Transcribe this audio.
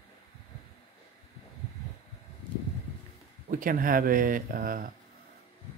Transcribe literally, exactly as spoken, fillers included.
We can have a uh,